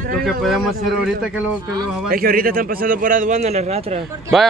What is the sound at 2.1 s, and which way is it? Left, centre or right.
A man's voice, right.